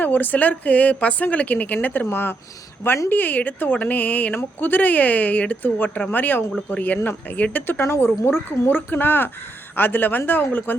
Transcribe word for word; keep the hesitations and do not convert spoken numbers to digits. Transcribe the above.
ஒரு சிலருக்கு பசங்களுக்கு இன்றைக்கி என்ன தெரியுமா, வண்டியை எடுத்த உடனே என்னமோ குதிரையை எடுத்து ஓட்டுற மாதிரி அவங்களுக்கு ஒரு எண்ணம். எடுத்துட்டோன்னா ஒரு முறுக்கு முறுக்குனா அதில் வந்து அவங்களுக்கு வந்து.